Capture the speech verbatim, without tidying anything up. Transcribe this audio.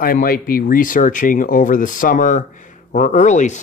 I might be researching over the summer or early